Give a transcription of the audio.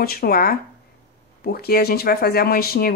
Continuar, porque a gente vai fazer a manchinha.